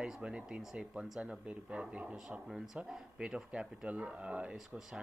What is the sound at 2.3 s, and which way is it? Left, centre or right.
Speech, centre.